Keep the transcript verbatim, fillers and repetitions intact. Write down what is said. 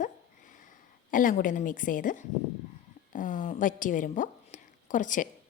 എല്ലാം കൂടി ഒന്ന് മിക്സ് ചെയ്ത് വറ്റി വരുമ്പോൾ കുറച്ച്.